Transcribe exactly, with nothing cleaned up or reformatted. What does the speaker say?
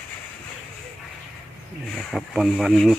นี่นะครับวันวัน